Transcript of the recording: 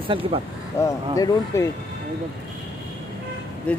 साल के बाद. They don't pay. They.